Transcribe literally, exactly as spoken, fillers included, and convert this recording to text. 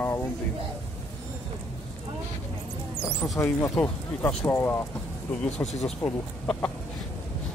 Londýn. Tak som sa im na to vykašľal a robil som si zo spodu.